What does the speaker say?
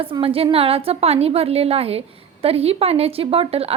म्हणजे नळाचं पाणी भरलेलं आहे. तर ही पाण्याची बॉटल.